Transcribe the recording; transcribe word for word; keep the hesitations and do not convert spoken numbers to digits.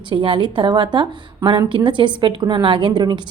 చేయాలి. తర్వాత మనం కింద చేసి పెట్టుకున్న నాగేంద్రునికి.